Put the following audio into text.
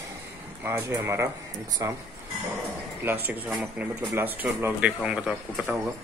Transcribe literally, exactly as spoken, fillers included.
आज है हमारा exam, last exam अपने, मतलब लास्ट व्लॉग देखा होगा तो आपको पता होगा।